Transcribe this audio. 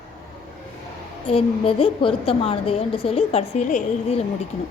என்பது பொருத்தமானது என்று சொல்லி கடைசியில் இறுதியில் முடிக்கணும்.